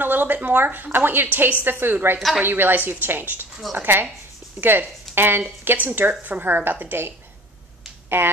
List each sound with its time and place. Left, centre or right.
0.0 s a woman's voice: right
8.2 s a woman's voice: right